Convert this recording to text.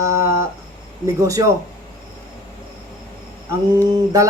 negosyo. Ang dala